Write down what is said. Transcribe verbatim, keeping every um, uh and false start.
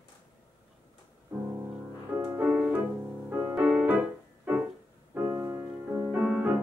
(no speech)